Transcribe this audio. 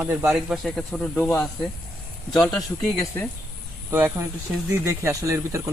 আমাদের বাড়ির পাশে একটা ছোট ডোবা আছে, জলটা শুকিয়ে গেছে, তো এখন একটু সেচ দিয়ে দেখি আসলে এর ভিতর কোনো।